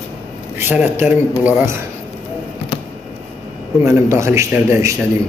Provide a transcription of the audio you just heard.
Sənədlərim olaraq bu mənim daxili işlərdə işlədiyim.